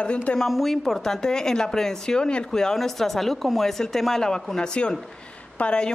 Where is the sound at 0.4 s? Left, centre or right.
Centre.